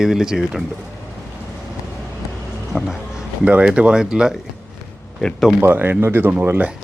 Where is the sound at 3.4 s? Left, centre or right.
Right.